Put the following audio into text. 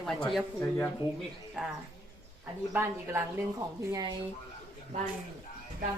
งหวัดชัยภูมิ ชัยภูมิ ค่ะ อันนี้บ้านอีกหลังหนึ่งของพี่ใหญ่บ้านดัง